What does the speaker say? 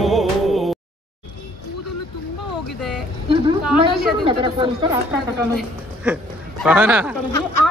ಕೂದಲು ತುಂಬಾ ಹೋಗಿದೆ. ಇದು ಮೈಸೂರು ನಗರ ಪೊಲೀಸರ ಪ್ರಕಟಣೆ. ಪವನ.